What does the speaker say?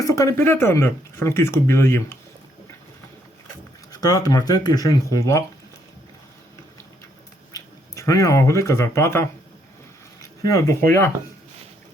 Сука, не підете на Франківську білоїм. Сказати Мартинки, що він хуйло. Що у нього велика зарплата. Що у нього дохуя.